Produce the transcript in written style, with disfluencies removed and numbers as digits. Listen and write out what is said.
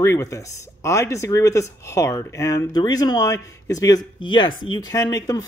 Agree with this. I disagree with this hard, and the reason why is because, yes, you can make them